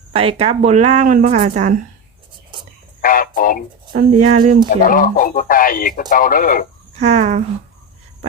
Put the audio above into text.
ไปกลับบนล่างมันบ่ค่ะอาจารย์ ครับผม ต้นทิยาลืม แต่ เขียน ก็รอโค้งสุดท้ายอีกก็เก่าเด้อ ค่ะ ไ